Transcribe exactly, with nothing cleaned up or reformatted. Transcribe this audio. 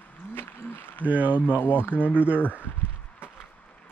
Yeah, I'm not walking under there.